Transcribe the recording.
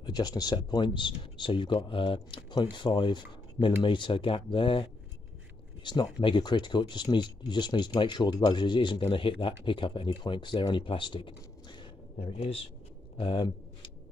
Adjusting set points, so you've got a 0.5 millimeter gap there. It's not mega critical, it just means you just need to make sure the rotor isn't going to hit that pickup at any point, because they're only plastic. There it is.